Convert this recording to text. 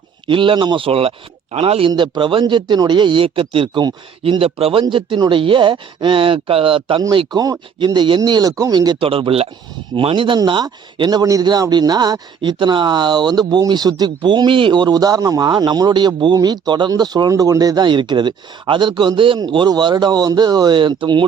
இல்லை நம்ம சொல்லலை. ஆனால் இந்த பிரபஞ்சத்தினுடைய இயக்கத்திற்கும் இந்த பிரபஞ்சத்தினுடைய தன்மைக்கும் இந்த எண்ணியலுக்கும் இங்கே தொடர்பு இல்லை. மனிதன் தான் என்ன பண்ணியிருக்கிறான் அப்படின்னா, இத்தனை வந்து பூமி சுற்றி, பூமி ஒரு உதாரணமாக நம்மளுடைய பூமி தொடர்ந்து சுழன்று கொண்டே தான் இருக்கிறது. அதற்கு வந்து ஒரு வருடம் வந்து